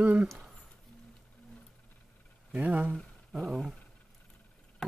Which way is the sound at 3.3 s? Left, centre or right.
Centre.